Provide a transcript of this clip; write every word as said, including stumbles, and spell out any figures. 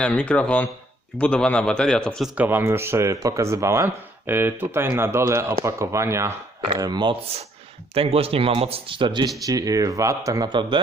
Mikrofon i wbudowana bateria, to wszystko Wam już y, pokazywałem. Y, Tutaj na dole opakowania y, moc. Ten głośnik ma moc czterdzieści watów tak naprawdę.